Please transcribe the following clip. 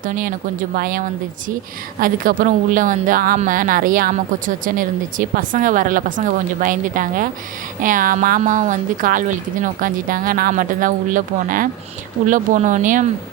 எனக்கு கொஞ்சம் பயம் வந்துடுச்சு. அதுக்கப்புறம் உள்ளே வந்து ஆமை, நிறைய ஆமை கொச்ச கொச்சன்னு இருந்துச்சு. பசங்க வரலை, பசங்க கொஞ்சம் பயந்துட்டாங்க. மாமாவும் வந்து கால் வலிக்குதுன்னு உக்காஞ்சிட்டாங்க. நான் மட்டும்தான் உள்ளே போனேன். உள்ளே போனோடனே.